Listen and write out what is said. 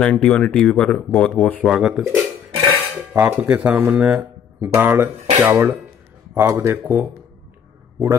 91 TV पर बहुत बहुत स्वागत। आपके सामने दाल चावल आप देखो। उड़ा।